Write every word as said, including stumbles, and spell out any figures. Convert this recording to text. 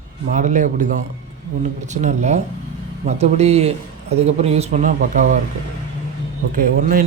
மாடலே அப்படி தான், ஒன்றும் பிரச்சனை இல்லை. மற்றபடி அதுக்கப்புறம் யூஸ் பண்ணால் பக்காவாக இருக்கும். Okay, one nine.